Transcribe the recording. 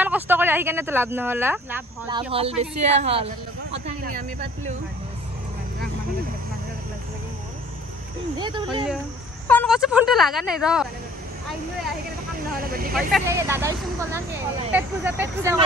ইমান কষ্ট কৰি আহি কেনে তো লাভ নহ'ল। লাভ হ'ল, বেছিয়ে হ'ল। কথাখিনি আমি পাতিলো। ফোন কৰিছো, ফোনটো লগা নাই ৰ। আহিলো, আহি কেনে কাম নহ'লে, গতিকে দাদাইচোন কলাকে। পেট পূজা, পেট পূজা।